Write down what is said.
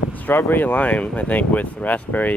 Strawberry lime, I think, with raspberry.